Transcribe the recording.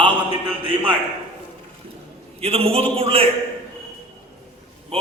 ಆ ಒಂದು ನಿಟ್ಟಿನಲ್ಲಿ ದಯಮಾಡಿ ಇದು ಮುಗಿದ ಕೂಡಲೇ.